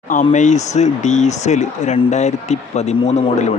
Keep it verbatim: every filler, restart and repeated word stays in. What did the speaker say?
Amaze diesel രണ്ടായിരത്തി പതിമൂന്ന് model വണ്ടി.